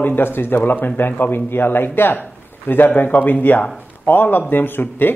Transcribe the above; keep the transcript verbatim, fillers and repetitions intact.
Industries Development Bank of India, like that, Reserve Bank of India, all of them should take.